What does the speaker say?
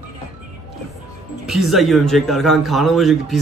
Pizza gömecekler kanka, karnım acıktı. Pizza.